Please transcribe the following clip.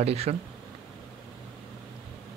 Partition.